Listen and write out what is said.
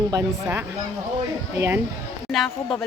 Bansa. Ayan. Na ako, babalik.